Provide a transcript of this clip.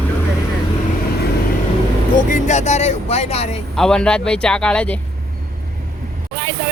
ઠોકીને જતા રે, ઉભાઈ ના રે. આ વનરાજભાઈ ચા કાઢે છે.